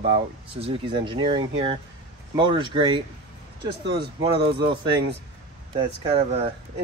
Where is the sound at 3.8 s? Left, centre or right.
Right.